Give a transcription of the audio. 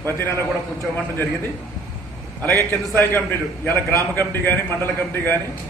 ప్రతి నెల కూడా కూర్చోమంటం జరిగింది. అలాగే కింద స్థాయి కమిటీలు, ఇలా గ్రామ కమిటీ కానీ మండల కమిటీ కానీ.